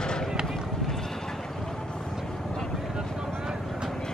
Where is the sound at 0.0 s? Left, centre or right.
Left.